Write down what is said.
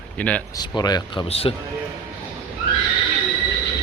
Yine spor ayakkabısı.